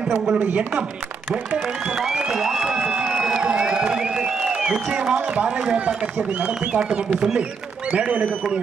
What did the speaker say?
உங்களுடைய எண்ணம் வெட்ட வெளிச்சமாக இந்த யாத்திரை செல்லுகின்றது நமக்கு தெரிகிறது. நிச்சயமாக பாரதிய ஜனதா கட்சி அதை நடத்தி காட்டும் என்று சொல்லி மேடையில் இருக்கக்கூடிய.